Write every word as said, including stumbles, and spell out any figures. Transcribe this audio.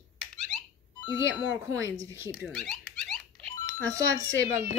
You get more coins if you keep doing it. That's all I have to say about.